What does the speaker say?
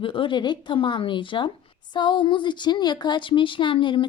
Örerek tamamlayacağım. Sağ omuz için yaka açma işlemlerimi